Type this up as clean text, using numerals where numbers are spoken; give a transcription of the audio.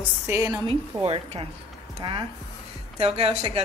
Você não me importa, tá? Até o Gael chegar.